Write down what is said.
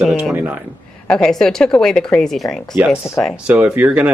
Of 29. Okay, so it took away the crazy drinks, basically. So if you're going